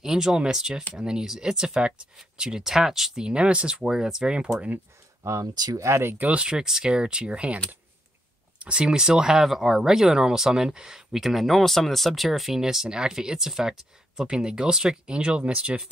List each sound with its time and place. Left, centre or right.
0.0 s speech: centre
5.2 s speech: right
6.2 s speech: right